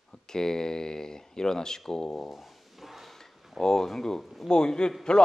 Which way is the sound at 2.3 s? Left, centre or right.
Centre.